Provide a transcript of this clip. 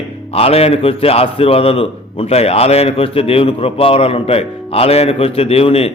ఆలయానికి వస్తే ఆశీర్వాదాలు ఉంటాయి, ఆలయానికి వస్తే దేవుని కృపావరాలు ఉంటాయి, ఆలయానికి వస్తే దేవుని